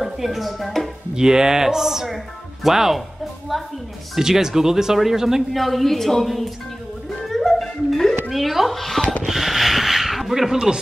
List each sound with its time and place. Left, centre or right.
0.0 s speech: centre
1.1 s speech: centre
4.2 s speech: centre
5.5 s a woman's voice: centre
7.2 s music: centre
8.3 s a woman's voice: centre
9.2 s speech: centre